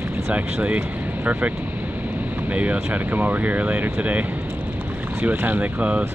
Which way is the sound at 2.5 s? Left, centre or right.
Centre.